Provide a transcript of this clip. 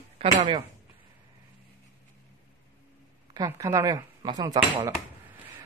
看到没有？看到没有？马上着火了。